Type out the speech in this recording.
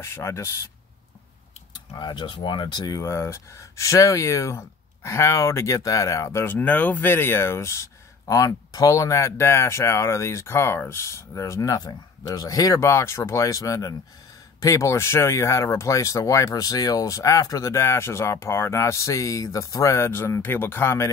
I just wanted to show you how to get that out. There's no videos on pulling that dash out of these cars. There's nothing. There's a heater box replacement, and people will show you how to replace the wiper seals after the dashes are apart. And I see the threads and people commenting.